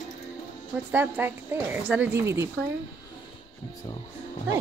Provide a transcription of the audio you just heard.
What's that back there? Is that a DVD player? I think so. Nice.